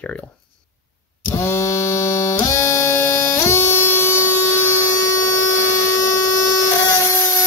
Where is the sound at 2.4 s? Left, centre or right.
Left.